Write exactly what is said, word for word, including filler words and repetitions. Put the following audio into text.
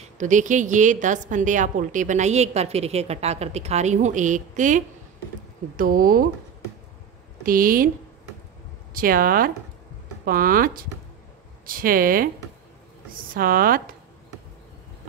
तो देखिए ये दस फंदे आप उल्टे बनाइए। एक बार फिर इसे घटा कर दिखा रही हूँ। एक, दो, तीन, चार, पाँच, छः, सात।